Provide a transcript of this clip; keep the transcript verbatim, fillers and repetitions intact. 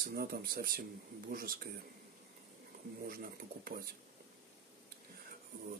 Цена там совсем божеская, можно покупать. Вот.